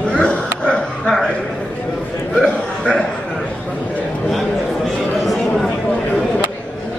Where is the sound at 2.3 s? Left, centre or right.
Centre.